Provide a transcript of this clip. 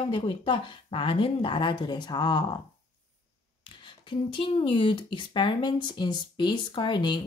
사용되고 있다. 많은 나라들에서. Continued experiments in space gardening.